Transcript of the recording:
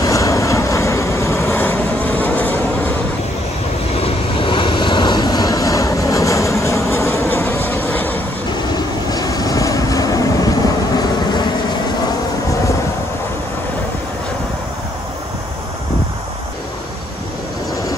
(no speech)